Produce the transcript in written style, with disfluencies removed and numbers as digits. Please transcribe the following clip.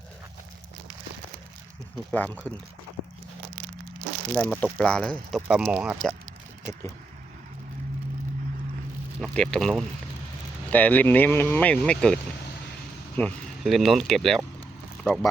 ปลามันขึ้น ได้มาตกปลาเลย ตกปลาหมออาจจะติดอยู่ เราเก็บตรงนู้น แต่ริมนี้มันไม่เกิด นู่นริมนู้นเก็บแล้ว ดอกบาน